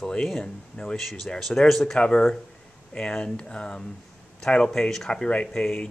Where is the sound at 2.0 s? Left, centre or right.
Centre.